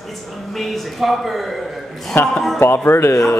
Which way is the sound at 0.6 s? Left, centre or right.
Centre.